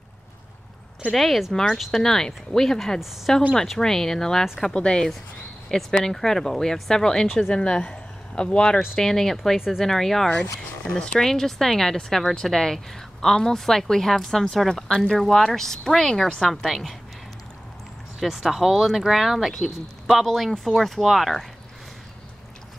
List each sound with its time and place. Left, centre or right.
1.1 s speech: centre
1.5 s speech: centre
8.9 s speech: centre
18.2 s speech: centre